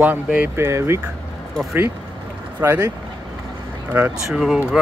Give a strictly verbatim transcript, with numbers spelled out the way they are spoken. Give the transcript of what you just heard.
One day per week for free, Friday, uh, to work.